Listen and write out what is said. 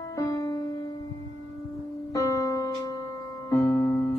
(no speech)